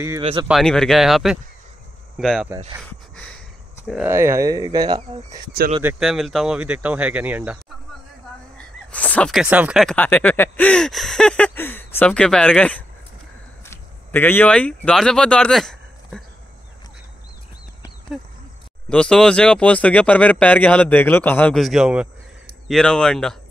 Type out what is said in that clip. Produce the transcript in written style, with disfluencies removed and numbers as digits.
वैसे पानी भर गया है यहाँ पे, गया पैर, हाय हाय गया। चलो देखते हैं, मिलता हूँ अभी, देखता हूँ है क्या नहीं अंडा। सबके सब गए खाने में, सबके पैर गए। दिखाइए भाई, द्वार से पहुँच, द्वार से। दोस्तों मैं उस जगह पहुँच तो गया, पर मेरे पैर की हालत देख लो कहाँ घुस गया हूँ मैं। ये रहा वो अंडा।